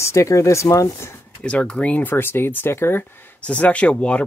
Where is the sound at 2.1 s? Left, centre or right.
Left.